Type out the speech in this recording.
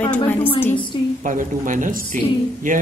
Pi by 2 minus t। ये।